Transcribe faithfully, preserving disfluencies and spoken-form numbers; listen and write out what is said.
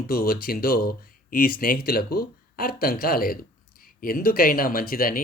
వచ్చిందో ఈ స్నేహితులకు అర్థం కాలేదు. ఎందుకైనా మంచిదని.